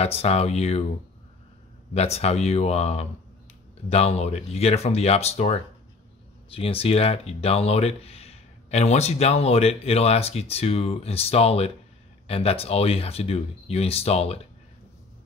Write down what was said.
That's how you download it. You get it from the App Store. So you can see that you download it. And once you download it, it'll ask you to install it. And that's all you have to do. You install it.